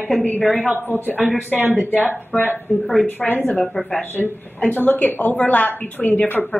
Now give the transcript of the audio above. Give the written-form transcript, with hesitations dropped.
Can be very helpful to understand the depth, breadth, and current trends of a profession, and to look at overlap between different